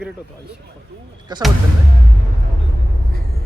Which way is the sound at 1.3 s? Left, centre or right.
Centre.